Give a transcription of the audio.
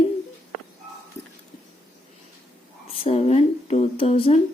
7 2000.